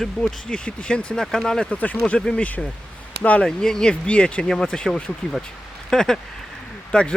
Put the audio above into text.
Żeby było 30 tysięcy na kanale, to coś może wymyślę. No ale nie wbijecie, nie ma co się oszukiwać. Także.